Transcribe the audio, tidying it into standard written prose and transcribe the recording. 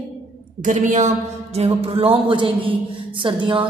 गर्मियाँ जो है वो प्रोलॉन्ग हो जाएंगी, सर्दियाँ।